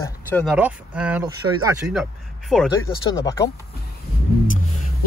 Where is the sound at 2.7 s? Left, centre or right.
Centre.